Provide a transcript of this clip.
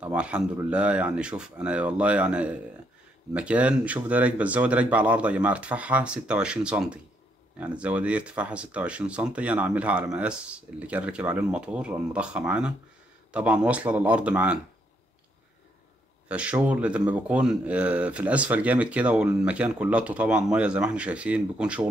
طبعا الحمد لله. يعني شوف أنا والله يعني المكان، شوف ده راكبه الزاوية دي راكبه على الأرض يا جماعة، ارتفاعها 26 سنتي. يعني الزاوية دي ارتفاعها 26 سنتي، أنا عاملها على مقاس اللي كان راكب عليه الموتور المضخه معانا، طبعا واصله للأرض معانا. فالشغل لما بيكون في الأسفل جامد كده والمكان كلته طبعا مية زي ما إحنا شايفين، بيكون شغل.